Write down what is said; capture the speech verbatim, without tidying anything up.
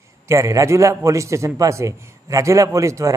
ત્યારે Rajula police station પાસે Rajula police દ્વારા.